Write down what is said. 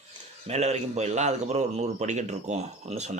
மேலே வரைக்கும் போயிடலாம், அதுக்கப்புறம் ஒரு 100 படிக்கட்டு இருக்கும்னு சொன்னாங்க.